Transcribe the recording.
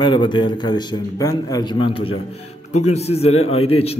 Merhaba değerli kardeşlerim, ben Ercüment Hoca. Bugün sizlere aile içinde